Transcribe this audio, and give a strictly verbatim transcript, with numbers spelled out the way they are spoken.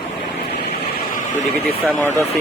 Dikit sa Motor.